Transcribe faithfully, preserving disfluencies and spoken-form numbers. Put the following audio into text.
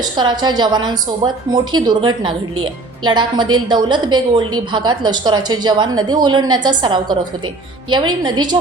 लष्कराच्या जवानांसोबत मोठी दुर्घटना घडली आहे. लडाखमधील दौलत बेग ओल्डी भागात लष्कराचे जवान नदी ओलांडण्याचा सराव करत होते. यावेळी नदीच्या